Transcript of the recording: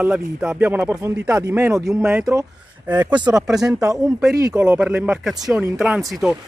Alla vita. Abbiamo una profondità di meno di un metro, questo rappresenta un pericolo per le imbarcazioni in transito.